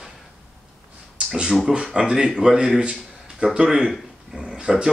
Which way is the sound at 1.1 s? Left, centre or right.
Right.